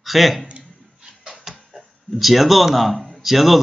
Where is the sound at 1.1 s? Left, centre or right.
Centre.